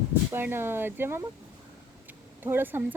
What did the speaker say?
पण जेव्हा मग थोडं समजा.